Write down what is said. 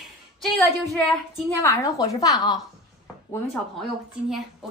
这个就是今天晚上的伙食饭啊。我们小朋友今天我。